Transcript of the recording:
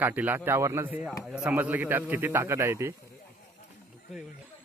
काठीला, त्यावरनंच समजलं की त्यात किती ताकद आहे ती.